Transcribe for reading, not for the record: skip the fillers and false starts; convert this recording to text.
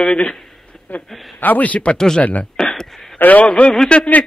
Ah oui, c'est pathogène. Alors, vous êtes